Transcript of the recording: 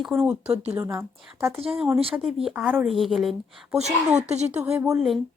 কোনো উত্তর দিল না। তাতে যেন অনিশা দেবী আরও রেগে গেলেন, প্রচণ্ড উত্তেজিত হয়ে বললেন।